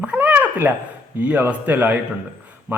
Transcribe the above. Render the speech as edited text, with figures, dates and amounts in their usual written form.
മലയാളത്തില ഈ അവസ്ഥയിലായിട്ടുണ്ട്.